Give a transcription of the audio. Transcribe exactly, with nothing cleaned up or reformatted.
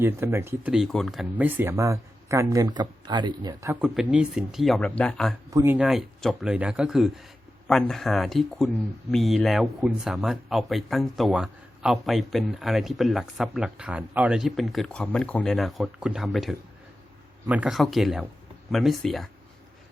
ยืนตำแหน่งที่ตรีโกณกันไม่เสียมาก การเงินกับอริเนี่ย ถ้าคุณเป็นหนี้สินที่ยอมรับได้อะพูดง่ายๆ จบเลยนะ ก็คือ ปัญหาที่คุณมีแล้วคุณสามารถเอาไปตั้งตัว เอาไปเป็นอะไรที่เป็นหลักทรัพย์หลักฐาน เอาอะไรที่เป็นเกิดความมั่นคงในอนาคต คุณทำไปเถอะ มันก็เข้าเกณฑ์แล้ว มันไม่เสีย